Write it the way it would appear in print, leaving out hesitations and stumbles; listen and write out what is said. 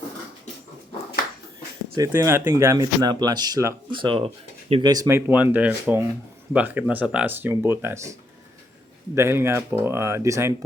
So ito yung ating gamit na flush lock. So you guys might wonder kung bakit nasa taas yung butas. Dahil nga po, design po.